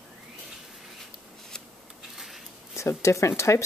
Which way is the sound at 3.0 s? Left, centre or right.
Left.